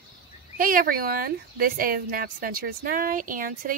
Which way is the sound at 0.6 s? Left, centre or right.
Right.